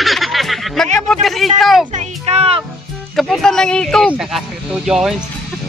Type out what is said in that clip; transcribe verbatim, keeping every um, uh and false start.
Magkapot kasi ikaw. Sa ikog. Kaputan ng ikog. Saka two joints.